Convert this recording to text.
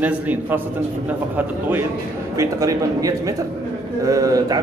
نازلين، خاصة في النفق هذا الطويل في تقريبا 100 متر.